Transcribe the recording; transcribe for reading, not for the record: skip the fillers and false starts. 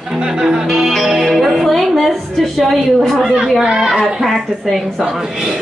We're playing this to show you how good we are at practicing songs.